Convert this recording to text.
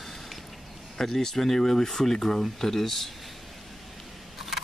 At least when they will be fully grown, that is.